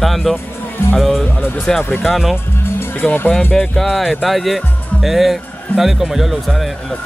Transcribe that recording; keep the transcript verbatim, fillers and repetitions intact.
A los, a los dioses africanos, y como pueden ver, cada detalle es tal y como ellos lo usan en, en los